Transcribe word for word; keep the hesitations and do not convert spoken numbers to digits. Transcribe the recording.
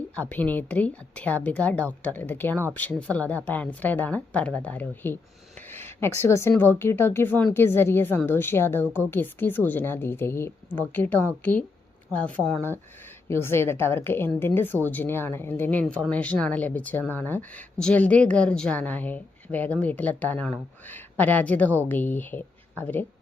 അഭിനേത്രി, അധ്യാപിക, ഡോക്ടർ. ഇതൊക്കെയാണ് ഓപ്ഷൻസ് ഉള്ളത്. അപ്പോൾ ആൻസർ ഏതാണ്? പർവ്വതാരോഹി. Next question, walkie talkie phone के ज़रिए संतोष यादव को किसकी सूचना दी गई? Walkie talkie phone use ചെയ്തിട്ട് അവർക്ക് എന്തിന്റെ സൂചനയാണ്, എന്തിന്റെ ഇൻഫർമേഷനാണ് ലഭിച്ചതെന്നാണ്. ജൽദി ഘർ ജാനാ ഹെ, വേഗം വീട്ടിലെത്താനാണോ? പരാജിത ഹോ ഗയി ഹെ, അവർ.